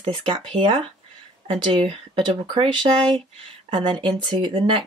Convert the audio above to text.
This gap here and do a double crochet, and then into the next.